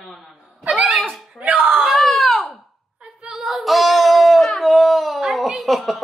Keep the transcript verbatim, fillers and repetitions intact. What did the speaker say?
No, no, no. I did it! No! I fell over. Oh no!